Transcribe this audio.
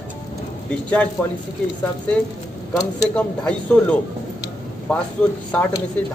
Discharge policy के हिसाब से कम से कम 250 लोग, 560 में से।